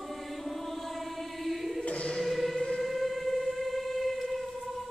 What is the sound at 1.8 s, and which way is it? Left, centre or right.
Choir, left.